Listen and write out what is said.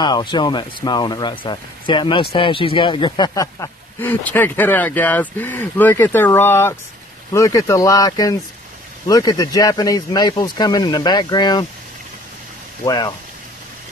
Show him that smile on that right side. See that mustache he's got? Check it out, guys. Look at the rocks. Look at the lichens. Look at the Japanese maples coming in the background. Wow.